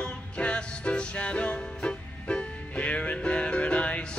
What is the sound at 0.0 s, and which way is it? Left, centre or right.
Music, centre.